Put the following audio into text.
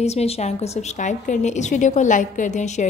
Please मेरे channel को subscribe कर लें, इस वीडियो को लाइक कर दें, शेयर।